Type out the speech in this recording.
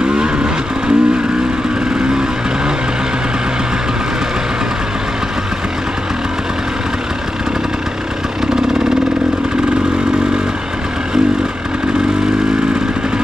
(no speech)